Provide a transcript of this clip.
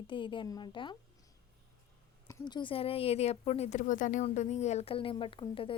అయితే ఇదే అనమాట. చూసారా, ఏది ఎప్పుడు నిద్రపోతానే ఉంటుంది. ఇంక ఎలకల్ని ఏం పట్టుకుంటుందో.